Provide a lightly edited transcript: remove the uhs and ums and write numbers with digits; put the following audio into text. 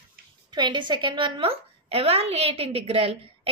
22nd one ma, evaluate integral.